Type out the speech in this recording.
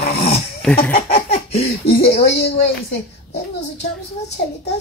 Dice, oye, güey, dice, nos echamos unas chelitas.